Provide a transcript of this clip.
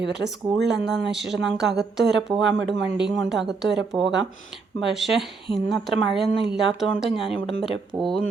ഇവരുടെ സ്കൂളിൽ എന്താണെന്ന് വെച്ചിട്ട് നമുക്ക് അകത്ത് വരെ പോകാൻ വിടും, വണ്ടിയും കൊണ്ട് അകത്ത് വരെ പോകാം. പക്ഷേ ഇന്നത്ര മഴയൊന്നും ഇല്ലാത്തതുകൊണ്ട് ഞാൻ ഇവിടം വരെ പോകുന്നു.